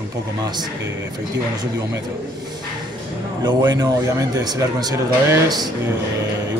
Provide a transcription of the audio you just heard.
Un poco más efectivo en los últimos metros. Lo bueno, obviamente, es el arco en cero otra vez. Y